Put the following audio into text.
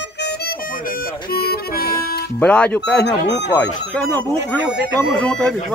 Brádio, Pernambuco, ó. Pernambuco, viu? Tamo junto aí, bicho.